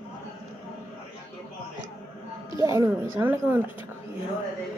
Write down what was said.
Yeah, anyways, I'm gonna go into creative.